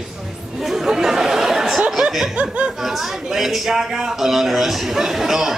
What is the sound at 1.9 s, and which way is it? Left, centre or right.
Laughter, centre.